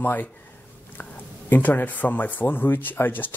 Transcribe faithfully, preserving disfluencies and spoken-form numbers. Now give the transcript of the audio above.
My internet from my phone, which I just